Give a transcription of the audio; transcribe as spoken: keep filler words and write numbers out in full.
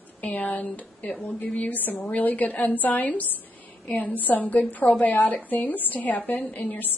And it will give you some really good enzymes and some good probiotic things to happen in your